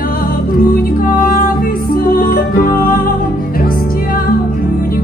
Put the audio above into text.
Jabluňka vysoká, roste.